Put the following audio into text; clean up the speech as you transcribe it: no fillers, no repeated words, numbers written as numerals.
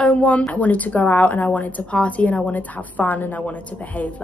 own one. I wanted to go out and I wanted to party and I wanted to have fun and I wanted to behave